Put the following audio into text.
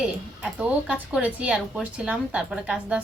এত কাজ করেছি আর উপোস ছিলাম, তারপরে কাজ দাজ।